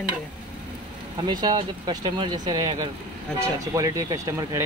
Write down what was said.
हमेशा जब कस्टमर जैसे रहे, अगर अच्छी क्वालिटी के कस्टमर खड़े।